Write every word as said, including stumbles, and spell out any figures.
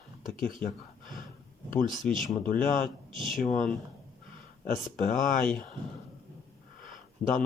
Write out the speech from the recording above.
Таких як Pulse Width Modulation, S P I. В даному